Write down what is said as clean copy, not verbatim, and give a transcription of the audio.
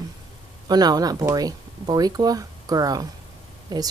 Oh no, not Bori. Boricua Girl is